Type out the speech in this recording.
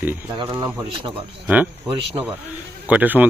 জায়গাটার নাম হরিশনগর। হ্যাঁ, হরিশনগর। কয়টার সময়?